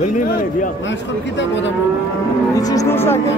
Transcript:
Bilmayman, bu yoq. Mana shu qilib ketadi odam. Nechinchi tug'ish aka?